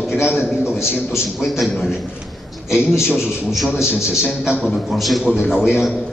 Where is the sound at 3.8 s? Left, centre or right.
Left.